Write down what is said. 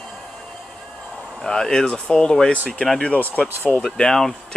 It is a fold away, so you can undo those clips, fold it down,